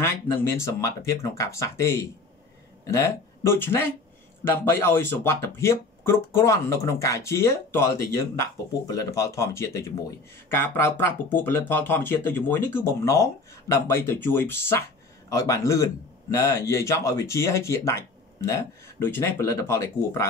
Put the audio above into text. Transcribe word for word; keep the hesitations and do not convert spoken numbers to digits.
ចនឹងមានសមត្ថភាពក្នុងការផ្សះទេណា។ ដូច្នេះដើម្បីឲ្យសុវត្ថិភាពគ្រប់គ្រាន់នៅក្នុងការជា ទាល់តែយើងដាក់ពពួកផលិតផលធម្មជាតិទៅជាមួយ។ ការប្រើប្រាស់ពពួកផលិតផលធម្មជាតិទៅជាមួយនេះ គឺបំណងដើម្បីទៅជួយផ្សះឲ្យបានលឿនណា និយាយចំឲ្យវាជាឲ្យជាដាច់ណា។ ដូច្នេះផលិតផលដែលគួរប្រើ